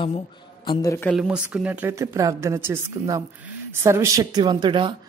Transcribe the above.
అందరు కళ్ళు మూసుకున్నట్లయితే ప్రార్థన చేసుకుందాం. సర్వశక్తివంతుడా,